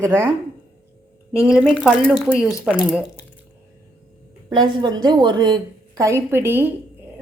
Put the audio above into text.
நீங்களுமே கல் உப்பு யூஸ் பண்ணுங்கள். ப்ளஸ் வந்து ஒரு கைப்பிடி.